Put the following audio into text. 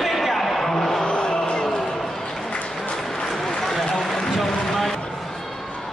Big gap. To help.